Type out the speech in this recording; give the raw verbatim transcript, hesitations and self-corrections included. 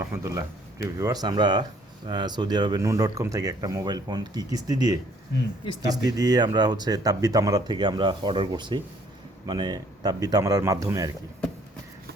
রহমতুল্লাহ। প্রিয় ভিউয়ার্স, আমরা আহ, সৌদি আরবের নুন ডট কম থেকে একটা মোবাইল ফোন কি কিস্তি দিয়ে কিস্তি দিয়ে আমরা হচ্ছে তাব্বি তামারা থেকে আমরা অর্ডার করছি, মানে তাব্বি তামারার মাধ্যমে আর কি।